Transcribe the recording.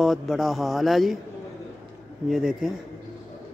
बहुत बड़ा हॉल है जी, ये देखें।